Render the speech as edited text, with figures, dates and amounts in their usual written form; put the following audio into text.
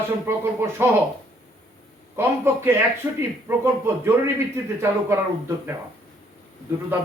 প্রকল্প সহ কমপক্ষে 100টি প্রকল্প জরুরি ভিত্তিতে চালু করার উদ্যোগ নেওয়া। দুটো দাবি।